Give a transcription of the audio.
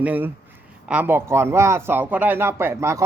นึง บอกก่อนว่าเสาก็ได้หน้า8มา